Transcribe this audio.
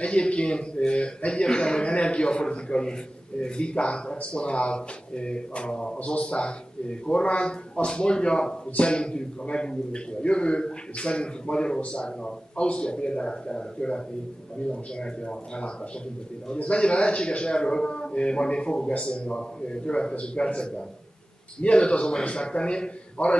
Egyébként egyértelmű energiapolitikai vitát exponál az osztrák kormány. Azt mondja, hogy szerintük a megújulóké a jövő, és szerintük Magyarországnak Ausztria példáját kellene követni a villamos energia ellátás tekintetében. Hogy ez mennyire lehetséges, erről majd még fogok beszélni a következő percekben. Mielőtt azonban ezt megtenném, arra